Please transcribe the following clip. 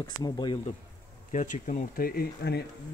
Kısma bayıldım. Gerçekten ortaya hani.